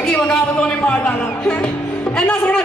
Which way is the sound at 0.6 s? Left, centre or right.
Centre.